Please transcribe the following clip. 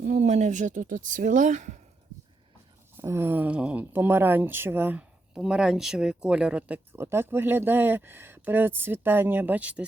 Ну, у мене вже тут оцвіла помаранчевий кольор, отак виглядає при оцвітанні. Бачите,